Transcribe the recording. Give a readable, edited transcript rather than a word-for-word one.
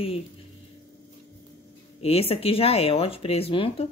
Esse aqui já é, ó, de presunto.